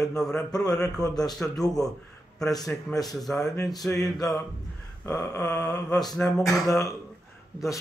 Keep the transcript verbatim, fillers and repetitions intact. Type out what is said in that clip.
Jedno vreme, prvo je rekao da ste dugo predsednik mesne zajednice i da a, a, vas ne mogu da, da.